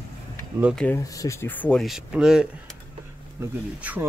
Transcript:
Looking 60-40 split. Look at the trunk.